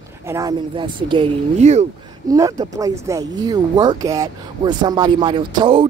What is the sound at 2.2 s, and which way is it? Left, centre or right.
Speech, centre.